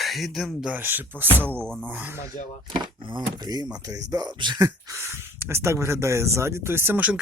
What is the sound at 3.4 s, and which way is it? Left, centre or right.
Speech, right.